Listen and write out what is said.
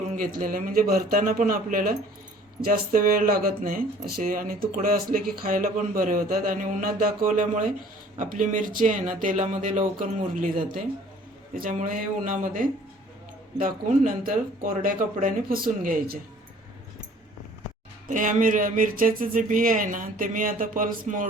करून घेतलेलं आहे, म्हणजे भरताना पण आपल्याला जास्त वेळ लागत नाही असे. आणि तुकडे असले की खायला पण बरे होतात. आणि उन्हात दाखवल्यामुळे आपली मिरची आहे ना तेलामध्ये लवकर मुरली जाते, त्याच्यामुळे हे उन्हामध्ये दाखवून नंतर कोरड्या कपड्याने पुसून घ्यायचे. तर ह्या मिरच्याचे जे बी आहे ना ते मी आता पल्स मोड.